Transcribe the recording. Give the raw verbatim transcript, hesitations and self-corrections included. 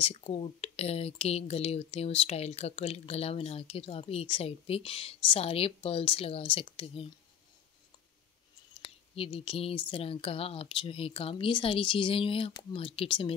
जैसे कोट के गले होते हैं उस स्टाइल का गला बना के तो आप एक साइड पे सारे पर्ल्स लगा सकते हैं। ये देखें, इस तरह का आप जो है काम, ये सारी चीज़ें जो है आपको मार्केट से मिल।